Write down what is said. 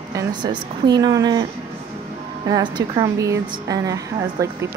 And it says Queen on it. It has two chrome beads, and it has like the